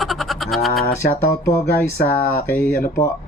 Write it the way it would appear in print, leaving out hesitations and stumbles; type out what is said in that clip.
Shoutout po guys sa kay ano po,